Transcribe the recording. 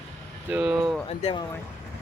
So అంతే మామ.